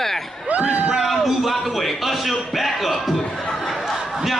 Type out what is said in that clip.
Chris Brown, move out the way. Usher, back up. Now.